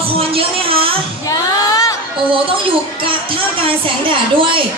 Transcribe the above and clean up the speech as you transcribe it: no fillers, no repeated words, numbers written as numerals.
ครเยอะไหมคะ เยอะ โอ้โห ต้องอยู่ท่ามกลางแสงแดดด้วย